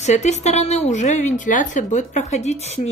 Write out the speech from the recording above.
С этой стороны уже вентиляция будет проходить снизу.